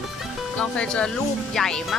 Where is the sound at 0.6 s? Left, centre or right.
Centre.